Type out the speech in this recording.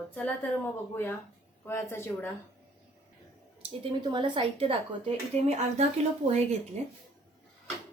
चला तर मग बघूया पोह्याचा चिवडा. इथे मी तुम्हाला साहित्य दाखवते. इथे मी अर्धा किलो पोहे घेतले.